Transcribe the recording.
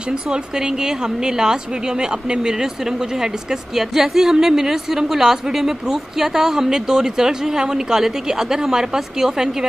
Solve करेंगे। हमने last video में अपने मिरर थ्योरम को जो है डिस्कस किया। जैसे ही हमने मिरर थ्योरम को लास्ट वीडियो में प्रूव किया था, हमने दो रिजल्ट जो है वो निकाले थे कि अगर हमारे पास के ऑफ एन की।